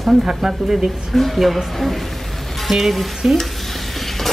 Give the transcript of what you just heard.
এখন ঢাকনা তুলে দেখছি কি অবস্থা, নেড়ে দিচ্ছি।